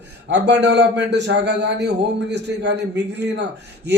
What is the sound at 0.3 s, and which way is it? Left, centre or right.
A man's voice, right.